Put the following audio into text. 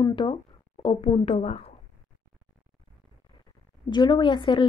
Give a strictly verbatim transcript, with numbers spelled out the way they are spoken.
Punto o punto bajo. Yo lo voy a hacer.